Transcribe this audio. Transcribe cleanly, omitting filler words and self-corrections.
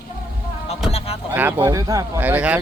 ขอบคุณนะครับ ครับผม ไปเลยครับ